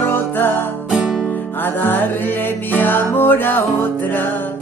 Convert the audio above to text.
Rota a darle mi amor a otra.